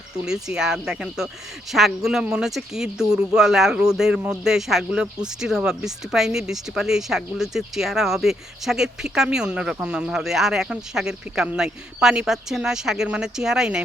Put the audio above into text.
তুলেছি। আর দেখেন তো শাকগুলো মনে হচ্ছে কি দুর্বল, আর রোদের মধ্যে শাকগুলো পুষ্টির অভাব, বৃষ্টি পাইনি, বৃষ্টি পালে এই শাকগুলোর যে চেহারা হবে, শাকের ফিকামই অন্যরকম হবে। আর এখন শাকের ফিকাম নাই, পানি পাচ্ছে না, শাকের মানে চেহারাই নাই।